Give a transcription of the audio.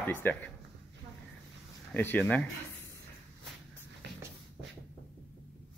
Stick. Is she in there?